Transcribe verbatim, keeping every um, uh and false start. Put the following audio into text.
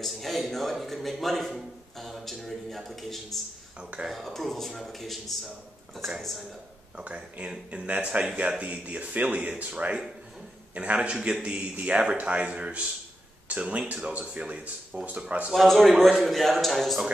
Saying, hey, you know what, you can make money from uh, generating applications, Okay. uh, approvals from applications. So that's Okay. how I signed up. Okay. And and that's how you got the, the affiliates, right? Mm-hmm. And how did you get the, the advertisers to link to those affiliates? What was the process? Well, I was already working with the advertisers through